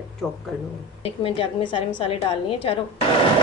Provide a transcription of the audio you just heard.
Chop कर लूँगी। एक मैं जग में सारे मसाले डालनी है चारों।